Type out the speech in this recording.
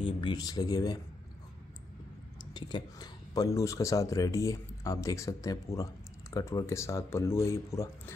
ये बीड्स लगे हुए हैं, ठीक है। पल्लू उसके साथ रेडी है, आप देख सकते हैं पूरा कटवर्क के साथ पल्लू है ये पूरा।